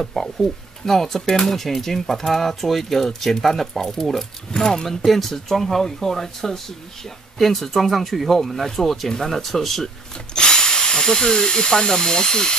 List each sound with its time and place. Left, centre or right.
0.0 s speech: centre
10.3 s speech: centre